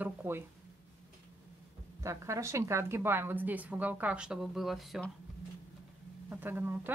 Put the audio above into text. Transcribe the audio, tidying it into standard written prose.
Рукой. Так, хорошенько отгибаем вот здесь в уголках, чтобы было все отогнуто.